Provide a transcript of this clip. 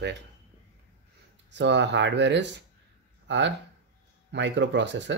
So our hardware is our microprocessor.